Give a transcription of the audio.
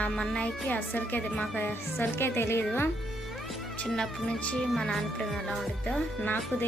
మా అన్నయ్యకి మాకు అస్సలకే తెలియదు చిన్నప్పటి నుంచి మా నాన్న ప్రేమ ఎలా ఉండిద్దో నాకు.